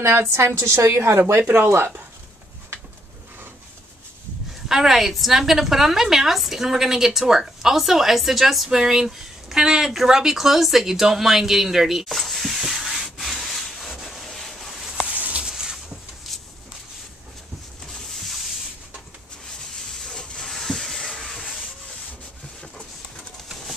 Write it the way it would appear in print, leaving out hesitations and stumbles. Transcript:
Now it's time to show you how to wipe it all up. Alright, so now I'm going to put on my mask and we're going to get to work. Also, I suggest wearing kind of grubby clothes that you don't mind getting dirty.